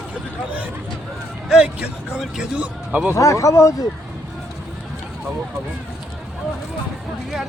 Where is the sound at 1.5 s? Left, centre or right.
Centre.